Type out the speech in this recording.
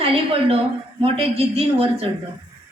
खाली पडलो, मोठे जिद्दीन वर चढलो.